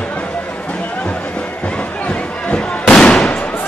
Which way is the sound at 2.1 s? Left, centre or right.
Left.